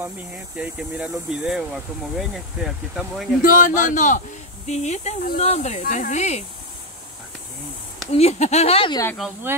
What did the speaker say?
A mi gente, hay que mirar los videos. Como ven, aquí estamos en el No, no, no. Dijiste un nombre, decí. Mira cómo es.